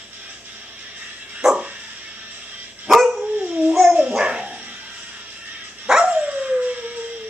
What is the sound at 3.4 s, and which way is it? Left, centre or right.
Dog, right.